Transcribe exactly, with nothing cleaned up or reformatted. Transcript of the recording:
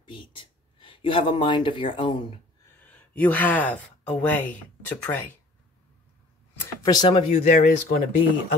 Beat. You have a mind of your own. You have a way to pray. For some of you, there is going to be a